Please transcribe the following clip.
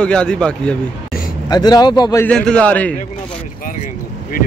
हो गया, आधी बाकी है अभी। इधर आओ, बाबा जी का इंतजार है।